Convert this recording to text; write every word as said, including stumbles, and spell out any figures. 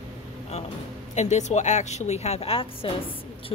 Um, and this will actually have access to